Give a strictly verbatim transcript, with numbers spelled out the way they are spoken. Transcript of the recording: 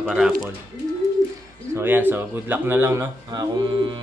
Parapol. So ayan, so good luck na lang, no? Uh, kung